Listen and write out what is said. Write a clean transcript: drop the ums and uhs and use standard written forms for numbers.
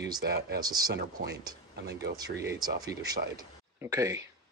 Use that as a center point and then go 3/8 off either side. Okay.